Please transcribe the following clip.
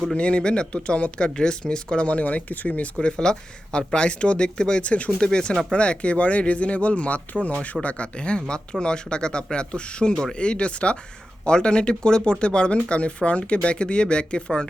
নিয়ে নেবেন। এত চমৎকার ড্রেস মিস করা মানে অনেক কিছুই মিস করে ফেলা। আর প্রাইসটাও দেখতে পেয়েছেন, শুনতে পেয়েছেন আপনারা, একেবারে রিজনেবল, মাত্র 900 টাকাতে। হ্যাঁ, মাত্র 900 টাকাতে আপনারা এত সুন্দর এই ড্রেসটা অল্টারনেটিভ করে পরতে পারবেন, কারণ ফ্রন্টকে ব্যাকে দিয়ে, ব্যাককে ফ্রন্ট।